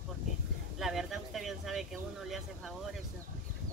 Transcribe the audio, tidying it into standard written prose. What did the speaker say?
Porque la verdad usted bien sabe que uno le hace favores.